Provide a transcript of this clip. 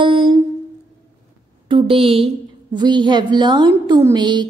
Today we have learned to make